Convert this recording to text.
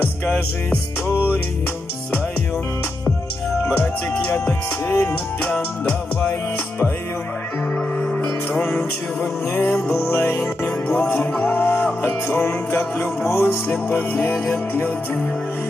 Расскажи историю свою. Братик, я так сильно пьян, давай спою о том, чего не было и не будет, о том, как любовь слепо верят люди.